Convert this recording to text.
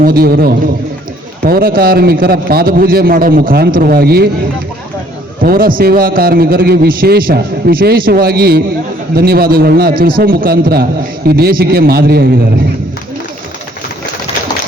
ಮೋದಿಯವರು ಪೌರ ಕಾರ್ಮಿಕರ ಪಾದಪೂಜೆ ಮಾಡೋ ಮುಖಾಂತರವಾಗಿ ಪೌರ ಸೇವಾ ಕಾರ್ಮಿಕರಿಗೆ ವಿಶೇಷವಾಗಿ ಧನ್ಯವಾದಗಳನ್ನ ತಿಳಿಸೋ ಮುಖಾಂತರ ಈ ದೇಶಕ್ಕೆ ಮಾದರಿಯಾಗಿದ್ದಾರೆ.